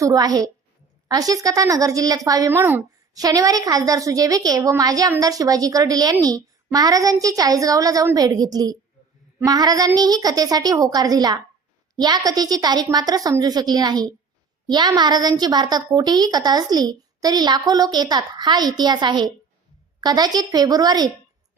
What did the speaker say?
सुरू आहे. अशीच कथा नगर जिल्ह्यात व्हावी म्हणून शनिवारी खासदार सुजय विखे व माजी आमदार शिवाजी कर्डिले यांनी महाराजांची चाळीसगावला जाऊन भेट घेतली. महाराजांनीही कथेसाठी होकार दिला. या कथेची तारीख मात्र समजू शकली नाही. या महाराजांची भारतात कोठेही कथा असली तरी लाखो लोक येतात, हा इतिहास आहे. कदाचित फेब्रुवारीत.